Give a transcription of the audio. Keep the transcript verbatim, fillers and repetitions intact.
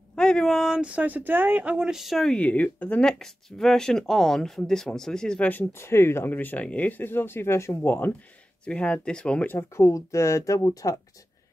Hi everyone, so today I want to show you the next version on from this one. So this is version two that I'm going to be showing you. So this is obviously version one. So we had this one, which I've called the double tucked.